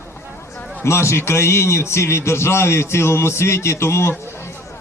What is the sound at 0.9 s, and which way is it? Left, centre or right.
A man's voice, left.